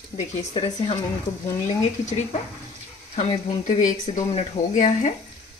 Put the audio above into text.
देखिए इस तरह से हम इनको भून लेंगे खिचड़ी को। हमें भूनते हुए 1 से 2 मिनट हो गया है।